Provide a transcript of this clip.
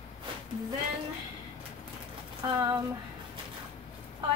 Then, oh,